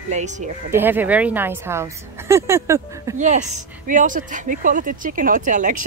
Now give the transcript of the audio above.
Place here for They have a very nice house. Yes, we call it a chicken hotel actually.